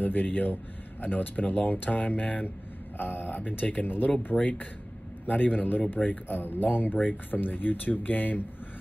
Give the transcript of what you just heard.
Video. I know it's been a long time, man. I've been taking a little break, not even a little break, a long break from the YouTube game.